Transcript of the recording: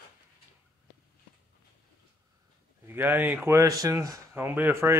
If you got any questions, don't be afraid.